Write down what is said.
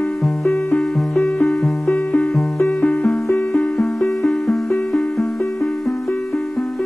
(no speech)